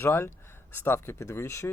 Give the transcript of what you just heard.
Жаль, ставки підвищують.